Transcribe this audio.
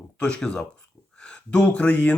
Точки запуску. До України.